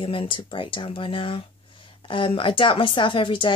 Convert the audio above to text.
A mental breakdown by now. I doubt myself every day.